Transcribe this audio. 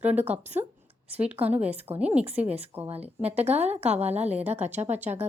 2 cups sweet corn వేసుకొని mixie వేసుకోవాలి. మెత్తగా కావాలా లేదా కచ్చాపచ్చాగా.